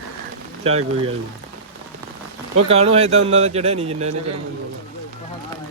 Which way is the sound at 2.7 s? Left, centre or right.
Centre.